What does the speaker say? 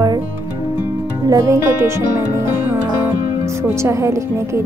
और loving quotation मैंने यहाँ सोचा है लिखने के।